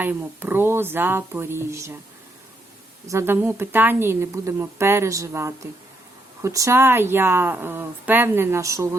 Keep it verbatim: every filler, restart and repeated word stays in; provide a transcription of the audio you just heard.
Про Запоріжжя. Задамо питання і не будемо переживати. Хоча я впевнена, що